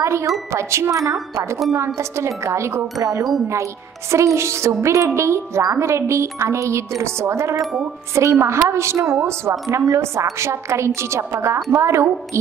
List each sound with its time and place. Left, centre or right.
0.0 s a woman's voice: right